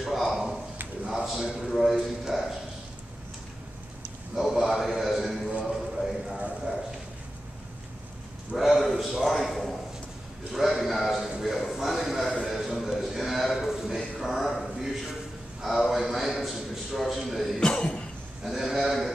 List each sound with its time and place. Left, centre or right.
0.0 s a sound: centre
1.1 s a man's voice: centre
4.4 s a man's voice: centre
5.7 s clip-clop: centre
8.5 s a man's voice: centre
12.4 s a sound: centre
15.9 s a sound: centre
17.6 s cough: centre
18.4 s sheep: centre